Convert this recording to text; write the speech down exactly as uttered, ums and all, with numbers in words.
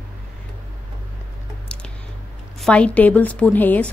Five table spoon है ये।